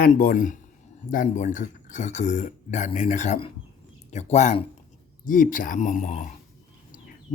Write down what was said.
ด้านบนก็คือด้านนี้นะครับ จะกว้าง 23 มม.